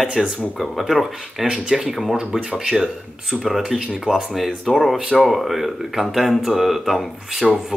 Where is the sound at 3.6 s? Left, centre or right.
Right.